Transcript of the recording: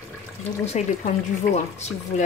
Je vous conseille de prendre du veau, hein, si vous voulez.